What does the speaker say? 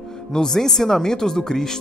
nos ensinamentos do Cristo.